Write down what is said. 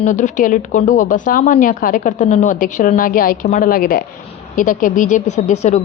ದೃಷ್ಟಿಯಲ್ಲಿಟ್ಟುಕೊಂಡು ಒಬ್ಬ ಸಾಮಾನ್ಯ ಕಾರ್ಯಕರ್ತನನ್ನು ಅಧ್ಯಕ್ಷರನ್ನಾಗಿ ಆಯ್ಕೆ ಮಾಡಲಾಗಿದೆ. ಇದಕ್ಕೆ ಬಿಜೆಪಿ ಸದಸ್ಯರು.